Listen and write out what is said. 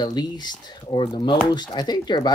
The least or the most. I think they're about